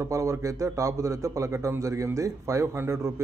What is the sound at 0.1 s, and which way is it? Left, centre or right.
Speech, right.